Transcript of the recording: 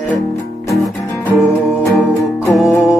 ここ。